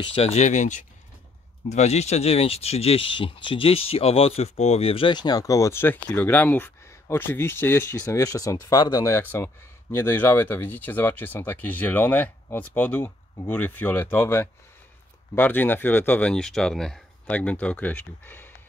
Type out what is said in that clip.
29, 29, 30. 30 owoców w połowie września, około 3 kg. Oczywiście, jeśli jeszcze są twarde, no jak są niedojrzałe, to widzicie, zobaczcie, są takie zielone od spodu, u góry fioletowe. Bardziej na fioletowe niż czarne, tak bym to określił.